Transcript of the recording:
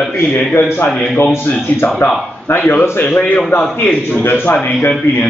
并联跟串联公式去找到。那有的时候也会用到电阻的串联跟并联。